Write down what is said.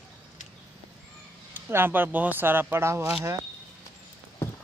यहाँ पर बहुत सारा पड़ा हुआ है।